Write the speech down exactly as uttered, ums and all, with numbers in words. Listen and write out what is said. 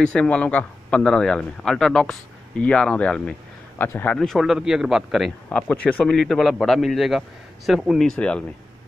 Same वालों का पंद्रह रियाल में, अल्ट्राडॉक्स ग्यारह रियाल में। अच्छा, head and shoulder की अगर बात करें, आपको छह सौ मिलीलीटर वाला बड़ा मिल जाएगा सिर्फ उन्नीस रियाल में।